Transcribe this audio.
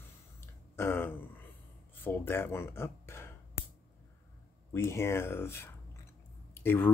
Fold that one up. We have a